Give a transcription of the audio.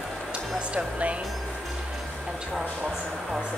West Oak Lane, and Charles Olson calls it.